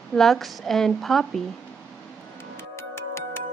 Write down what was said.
Lux, and Poppy.